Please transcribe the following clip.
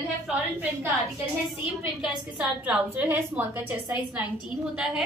है। Floral print का article है, सेम प्रिंट का इसके साथ ट्राउजर है। स्मॉल का चेस्ट साइज 19 होता है।